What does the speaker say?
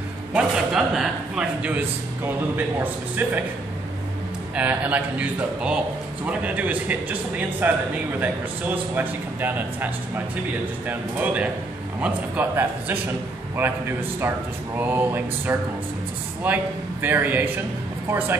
Once I've done that, what I can do is go a little bit more specific, and I can use that ball. So what I'm going to do is hit just on the inside of the knee where that gracilis will actually come down and attach to my tibia just down below there. And once I've got that position, what I can do is start just rolling circles. So it's a slight variation. Of course, I